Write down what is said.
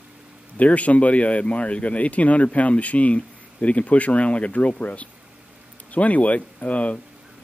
There's somebody I admire. He's got an 1,800-pound machine that he can push around like a drill press. So anyway,